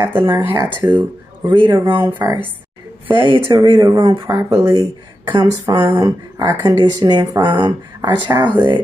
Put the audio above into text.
Have to learn how to read a room first. Failure to read a room properly comes from our conditioning from our childhood.